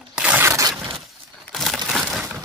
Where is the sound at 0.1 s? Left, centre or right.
Centre.